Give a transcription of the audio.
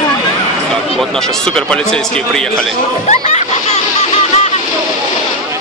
Так, вот наши суперполицейские приехали.